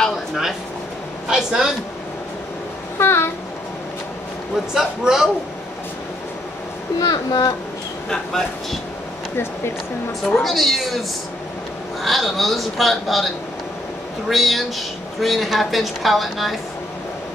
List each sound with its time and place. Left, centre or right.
1.3 s a man's voice: centre
3.0 s a sound: left
4.7 s a man's voice: centre
7.0 s a child's voice: left
8.1 s a woman's voice: centre
10.2 s a woman's voice: centre
12.0 s a woman's voice: centre
14.3 s a woman's voice: centre